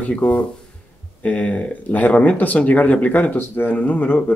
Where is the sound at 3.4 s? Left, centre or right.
Left.